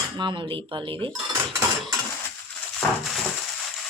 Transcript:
మామూలు దీపాలు ఇవి.